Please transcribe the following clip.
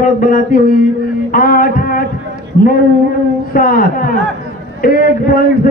बनाती हुई 8 मऊ 7, 1 पॉइंट से।